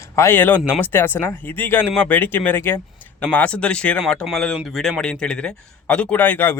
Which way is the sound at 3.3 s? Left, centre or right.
Left.